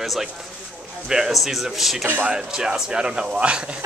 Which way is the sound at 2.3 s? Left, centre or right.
Centre.